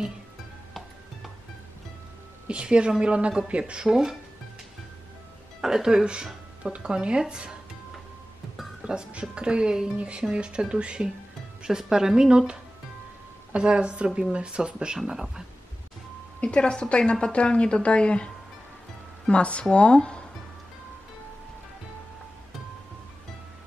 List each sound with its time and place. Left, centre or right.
2.4 s a woman's voice: centre
3.9 s speech: centre
5.6 s speech: centre
8.8 s speech: centre
15.0 s speech: centre
16.3 s a woman's voice: left